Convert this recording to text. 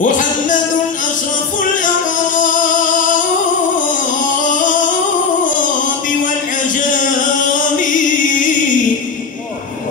محمد أشرف الأعراب والعجام.